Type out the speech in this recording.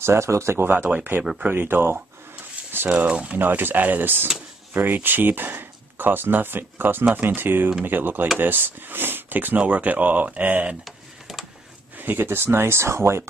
So that's what it looks like without the white paper. Pretty dull. So, you know, I just added this very cheap, costs nothing to make it look like this. Takes no work at all, and you get this nice white.